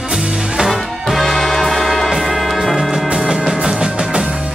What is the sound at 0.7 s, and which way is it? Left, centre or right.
Music, centre.